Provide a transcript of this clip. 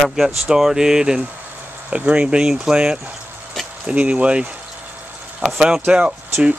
I've got started and a green bean plant. But anyway, I found out